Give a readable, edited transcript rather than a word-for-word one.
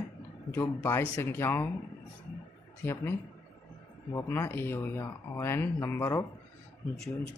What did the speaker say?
जो 22 संख्याओं थी अपनी, वो अपना ए हो गया, और N number of जो।